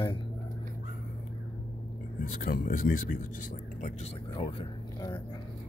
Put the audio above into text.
It needs to be just like that. Hold it there. All right.